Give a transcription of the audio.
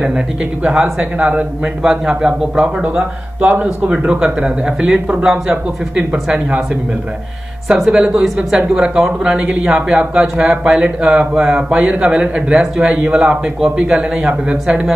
रहना है, ठीक है, क्योंकि हर सेकंड हर मिनट बाद यहाँ पे आपको प्रॉफिट होगा तो आपने उसको विड्रॉ करते रहना है। एफिलिएट प्रोग्राम से आपको 15% यहाँ से भी मिल रहा है। सबसे पहले तो इस वेबसाइट के ऊपर अकाउंट बनाने के लिए यहाँ पे आपका जो है पायर का वैलेट एड्रेस जो है ये वाला आपने कॉपी कर लेना है। यहाँ पे वेबसाइट में।